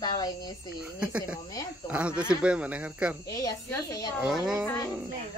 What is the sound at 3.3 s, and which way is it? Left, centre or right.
Speech, centre.